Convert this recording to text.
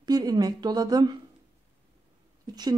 Bir ilmek doladım. 3